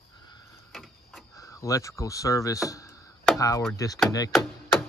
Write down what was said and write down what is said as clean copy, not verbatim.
Electrical service power disconnected.